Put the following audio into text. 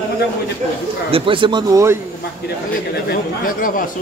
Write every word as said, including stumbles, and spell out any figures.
Manda um oi depois, viu, pra... Depois você manda um oi. O Marco queria fazer aquele evento lá. Tem a gravação.